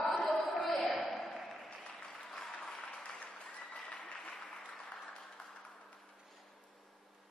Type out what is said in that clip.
Republic of Korea.